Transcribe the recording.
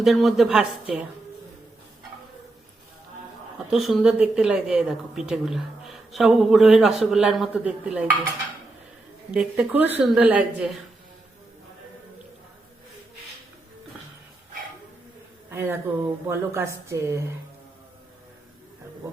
দুধের মধ্যে ভাসছে, কত সুন্দর দেখতে লাগছে। এই দেখো পিঠেগুলো সব উবুড় হয়ে রসগোল্লার মতো দেখতে লাগছে, দেখতে খুব সুন্দর লাগছে। এই দেখো বলক আসছে।